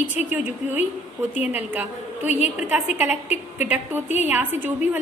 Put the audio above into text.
पीछे की ओर झुकी हुई होती है नलिका। तो ये एक प्रकार से कलेक्टिव डक्ट होती है। यहाँ से जो भी।